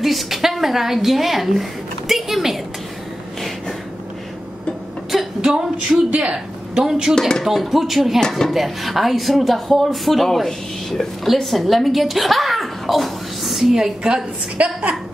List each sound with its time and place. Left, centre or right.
0.0 s a sound: centre
5.4 s a sound: centre
6.0 s a woman's voice: right
6.3 s speech: centre
7.2 s speech: centre
7.4 s speech: centre
8.2 s speech: centre
8.5 s a woman's voice: centre
14.6 s a woman's voice: right